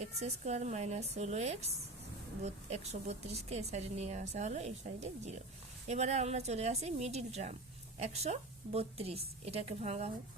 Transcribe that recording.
X square minus 16 x, 132কে এ সাইডে নিয়ে আসা হলো, এ সাইডে জিরো। এবারে আমরা চলে আসি মিডিল টার্ম 132, এটাকে ভাঙা হোক।